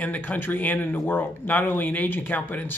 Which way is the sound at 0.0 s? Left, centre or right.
Left.